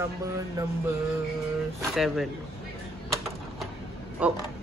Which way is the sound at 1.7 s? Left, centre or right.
Centre.